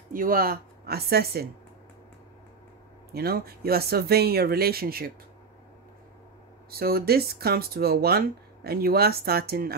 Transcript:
You are assessing, you know, you are surveying your relationship. So this comes to a one, and you are starting.